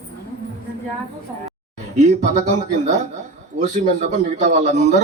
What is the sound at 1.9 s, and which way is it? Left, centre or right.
A man's voice, right.